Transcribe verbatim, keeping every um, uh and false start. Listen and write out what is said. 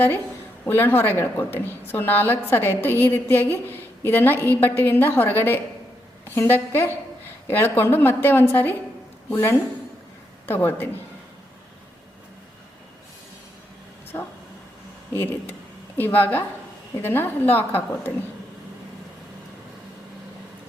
ಸಾರಿ woollen ಹೊರಗೆ ಎಳ್ಕೊಳ್ತೀನಿ. So ನಾಲ್ಕು ಸಾರಿ ಆಯಿತು. ಈ ರೀತಿಯಾಗಿ ಇದನ್ನು ಈ ಬಟ್ಟೆಯಿಂದ ಹೊರಗಡೆ ಹಿಂದಕ್ಕೆ ಎಳ್ಕೊಂಡು ಮತ್ತೆ ಒಂದು ಸಾರಿ ಉಲನ್ ತಗೊಳ್ತೀನಿ. ಸೊ ಈ ರೀತಿ ಇವಾಗ ಇದನ್ನು ಲಾಕ್ ಹಾಕೋತೀನಿ.